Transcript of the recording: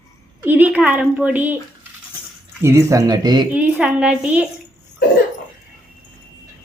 ఇది కారం పొడి. ఇది సంగటి. ఇది సంగటి.